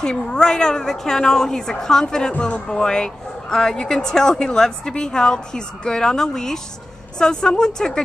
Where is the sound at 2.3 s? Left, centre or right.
Left.